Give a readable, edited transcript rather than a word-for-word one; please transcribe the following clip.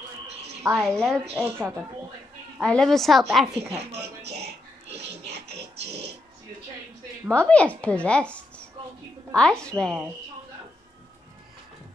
I live in South Africa. I live in South Africa. Mommy is possessed. I swear.